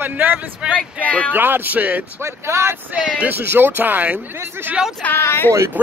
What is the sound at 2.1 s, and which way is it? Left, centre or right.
Speech, right.